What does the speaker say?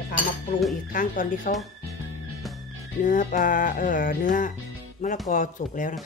พามาปรุงอีกครั้งตอนที่เขา เนื้อปลาเนื้อ มะละกอสุกแล้วนะคะ